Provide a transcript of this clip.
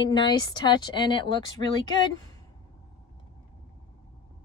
Nice touch, and it looks really good.